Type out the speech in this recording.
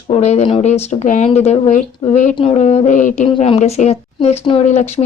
ಕೂಡ ಇದೆ ನೋಡಿ, ಎಷ್ಟು ಗ್ರ್ಯಾಂಡ್ ಇದೆ. ವೇಟ್ ನೋಡೋದಾದ್ರೆ 18 ಗ್ರಾಮ್ಗೆ ಸಿಗುತ್ತೆ. ನೆಕ್ಸ್ಟ್ ನೋಡಿ, ಲಕ್ಷ್ಮಿ.